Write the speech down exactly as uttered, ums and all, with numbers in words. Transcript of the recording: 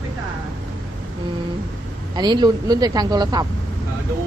อืม อันนี้ลุ้นลุ้นจากทางโทรศัพท์ เอ่อดู